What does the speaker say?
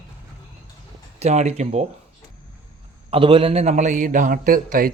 ചാടിക്കുമ്പോൾ. അതുപോലെ തന്നെ നമ്മൾ ഈ ഡാട്ട്.